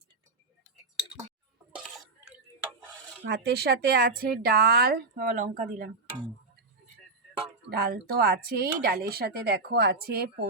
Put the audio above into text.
ভাতের সাথে আছে ডাল, বাবা লঙ্কা দিলাম। ডাল তো আছেই, ডালের সাথে দেখো আছে।